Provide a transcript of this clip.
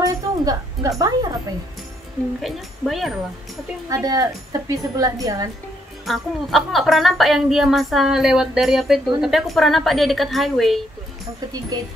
Itu nggak bayar apa ya? Kayaknya bayar lah. Tapi mungkin ada tepi sebelah dia kan. Aku nggak pernah nampak yang dia masa lewat dari apa itu. Tapi aku pernah nampak dia dekat highway itu. Yang ketiga itu.